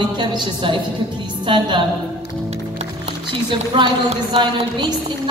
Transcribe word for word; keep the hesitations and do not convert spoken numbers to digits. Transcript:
Kevichusa, if you could please stand up. She's a bridal designer based in